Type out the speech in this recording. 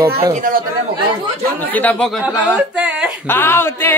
Aquí no lo tenemos. Aquí tampoco está. Usted. Ah, usted.